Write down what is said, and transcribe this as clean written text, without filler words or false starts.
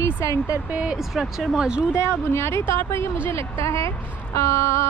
Centre पे structure मौजूद है और बुनियादी तौर पर ये मुझे लगता है।